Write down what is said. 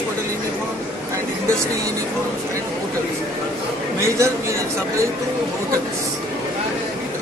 Hospital uniform and industry uniforms and hotels. Major we supply to hotels.